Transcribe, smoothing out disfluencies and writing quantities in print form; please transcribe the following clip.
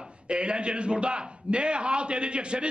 Eğlenceniz burada. Ne halt edecekseniz.